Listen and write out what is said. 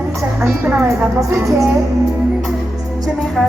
อันนี้เป็นอะไรคะทอฟฟี่เค้ก ใช่ไหมคะ?